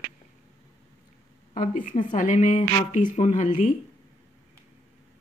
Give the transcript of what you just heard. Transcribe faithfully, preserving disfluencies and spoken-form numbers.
अब इस मसाले में हाफ टी स्पून हल्दी।